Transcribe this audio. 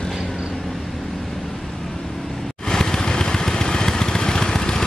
(no speech)